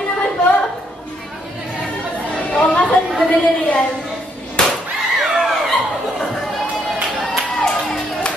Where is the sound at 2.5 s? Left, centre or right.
Left.